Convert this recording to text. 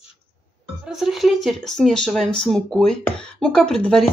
Разрыхлитель смешиваем с мукой. Мука предварительно.